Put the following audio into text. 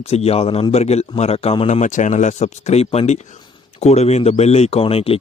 செய்யாத நண்பர்கள் மறக்காமல் நம்ம சேனலை சப்ஸ்கிரைப் பண்ணி கூடவே இந்த பெல் ஐக்கானை கிளிக்.